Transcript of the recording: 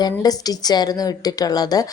2 സ്റ്റിച്ചായിരുന്നു ഇട്ടിട്ടുള്ളത്.